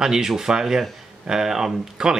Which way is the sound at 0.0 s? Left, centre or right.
Centre.